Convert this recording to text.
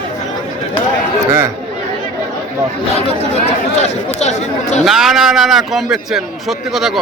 হ্যাঁ, না না না না, কম বেচছেন, সত্যি কথা।